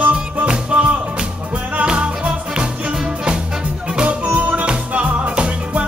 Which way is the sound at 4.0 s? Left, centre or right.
Right.